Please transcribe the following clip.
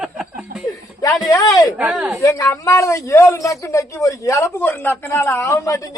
ஏடி, ஏய், எங்க அம்மால 7 நக்கு நக்கி ஒரு இழப்புக்கு ஒரு நக்குனால ஆக மாட்டேங்க.